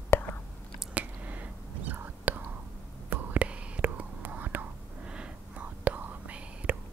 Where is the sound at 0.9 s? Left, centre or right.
Centre.